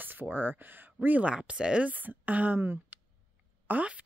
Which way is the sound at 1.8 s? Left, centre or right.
Right.